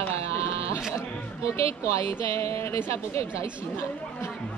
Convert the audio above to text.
係咪啊？部機貴啫，你試下部機唔使錢啊？